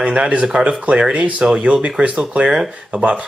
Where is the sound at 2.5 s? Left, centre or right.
Centre.